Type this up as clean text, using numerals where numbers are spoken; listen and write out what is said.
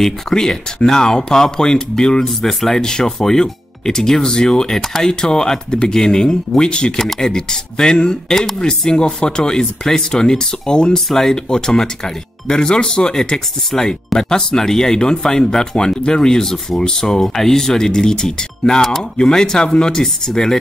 Create. Now PowerPoint builds the slideshow for you. It gives you a title at the beginning, which you can edit. Then every single photo is placed on its own slide automatically. There is also a text slide, but personally I don't find that one very useful, so I usually delete it. Now, you might have noticed the